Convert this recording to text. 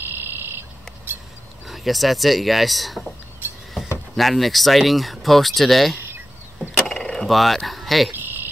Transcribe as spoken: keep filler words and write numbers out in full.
I guess that's it, you guys. Not an exciting post today, but hey,